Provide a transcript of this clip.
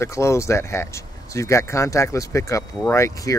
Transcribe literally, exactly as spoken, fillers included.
To close that hatch. So you've got contactless pickup right here.